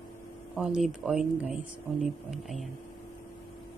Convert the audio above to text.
Olive oil guys, olive oil, ayan.